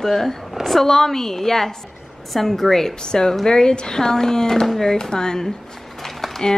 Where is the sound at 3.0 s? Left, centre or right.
Left.